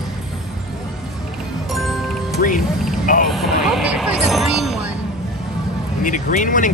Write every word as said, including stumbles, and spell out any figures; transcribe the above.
Green. Oh, come on. Hoping for the green one. We need a green one and